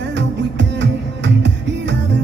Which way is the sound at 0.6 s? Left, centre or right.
Right.